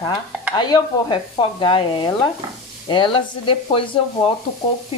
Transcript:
Tá? Aí eu vou refogar elas e depois eu volto com o